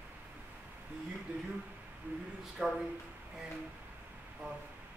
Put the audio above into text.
Did you review the discovery and